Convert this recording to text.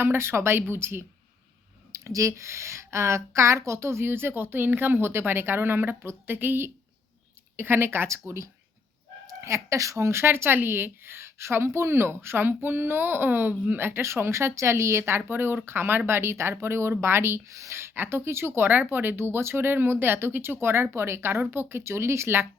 আমরা সবাই বুঝি যে কার কত ভিউজে কত ইনকাম হতে পারে, কারণ আমরা প্রত্যেকেই এখানে কাজ করি। একটা সংসার চালিয়ে, সম্পূর্ণ সম্পূর্ণ একটা সংসার চালিয়ে, তারপরে ওর খামার বাড়ি, তারপরে ওর বাড়ি, এত কিছু করার পরে, 2 বছরের মধ্যে এত কিছু করার পরে কারোর পক্ষে 40 লাখ।